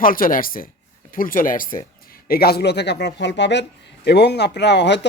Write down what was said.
ফল চলে আসছে, ফুল চলে আসছে। এই গাছগুলো থেকে আপনারা ফল পাবেন এবং আপনারা হয়তো।